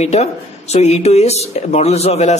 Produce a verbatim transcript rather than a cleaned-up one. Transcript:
So E two is modulus of elasticity.